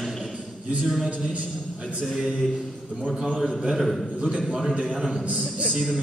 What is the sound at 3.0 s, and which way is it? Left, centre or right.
A man's voice, centre.